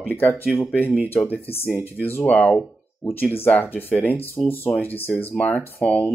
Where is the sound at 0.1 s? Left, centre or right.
Left.